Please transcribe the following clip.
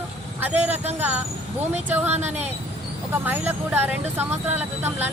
అదే రకంగా భూమి చౌహాన్ అనే ఒక మహిళ కూడా 2 సంవత్సరాల క్రితం.